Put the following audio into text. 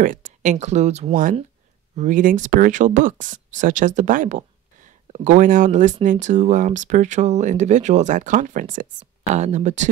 Includes 1, reading spiritual books, such as the Bible, going out and listening to spiritual individuals at conferences. Number 2,